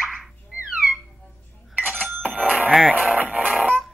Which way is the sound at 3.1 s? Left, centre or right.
Right.